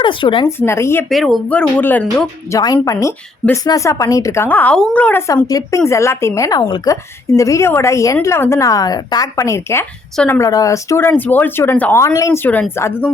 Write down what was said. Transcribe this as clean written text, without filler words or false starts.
Students நிறைய பேர் ஒவ்வொரு ஊரில் இருந்தும் ஜாயின் பண்ணி பிஸ்னஸாக பண்ணிகிட்டு இருக்காங்க. அவங்களோட சம் கிளிப்பிங்ஸ் எல்லாத்தையுமே நான் உங்களுக்கு இந்த வீடியோவோட எண்டில் வந்து நான் டேக் பண்ணியிருக்கேன். ஸோ நம்மளோட students, old students, online students, அதுவும்.